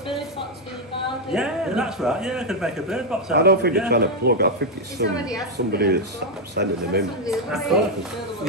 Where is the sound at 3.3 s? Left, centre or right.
Right.